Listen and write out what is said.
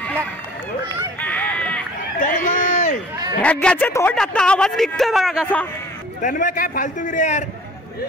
ह्याच्या तोंडात आवाज निघतोय बघा कसा. तन्मय, काय फालतू रे यार.